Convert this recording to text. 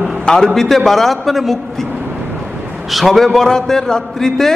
আরবিতে বারাত মানে মুক্তি। শবে বরাতের রাত্রিতে।